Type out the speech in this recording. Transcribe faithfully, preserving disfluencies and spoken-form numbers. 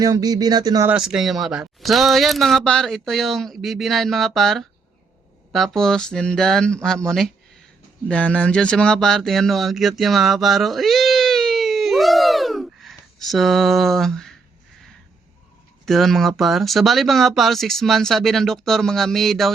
Yung B B natin mga par, sa tingin mga par. So yan mga par, ito yung B B nine mga par. Tapos, nandan, ah, mo ni. Dan, nandiyan si mga par, tingnan mo, ang cute niya mga par. Oh. Eee! So, ito yun mga par. So, bali mga par, six months sabi ng doktor, mga May daw.